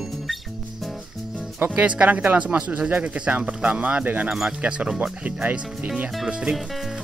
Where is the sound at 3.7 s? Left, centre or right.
Right.